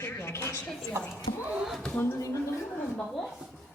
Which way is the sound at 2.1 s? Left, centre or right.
Left.